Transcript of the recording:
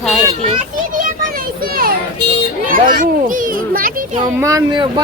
বাবু। মানে।